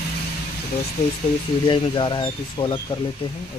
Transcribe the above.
तो दोस्तों इसको ये CDI में जा रहा है तो इसको अलग कर लेते हैं। और